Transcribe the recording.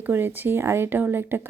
করেছি। আর এটা হলো একটা।